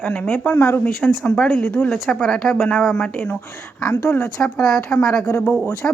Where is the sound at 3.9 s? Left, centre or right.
Left.